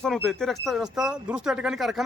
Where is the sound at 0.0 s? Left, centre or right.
Centre.